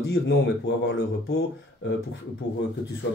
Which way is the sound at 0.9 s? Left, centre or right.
Left.